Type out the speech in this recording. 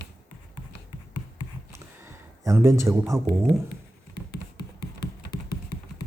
양변 제곱하고.